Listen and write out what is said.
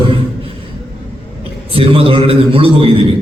ಸಿನಿಮಾದೊಳಗಡೆ ಮುಳುಗೋಗಿದ್ದೀವಿ.